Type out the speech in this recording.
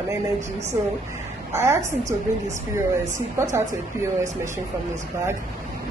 Energy. So I asked him to bring his POS. He brought out a POS machine from his bag.